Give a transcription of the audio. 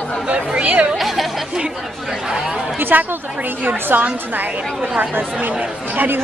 Vote for you. You tackled a pretty huge song tonight with Heartless. I mean, had you